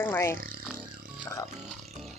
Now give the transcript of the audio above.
ข้างในนะครับ